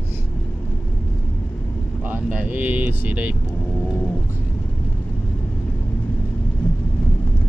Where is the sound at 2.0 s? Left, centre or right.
Right.